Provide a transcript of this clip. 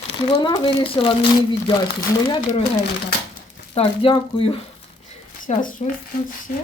І вона вирішила мені віддячити. Моя дорогенька. Так, дякую. Зараз щось тут ще.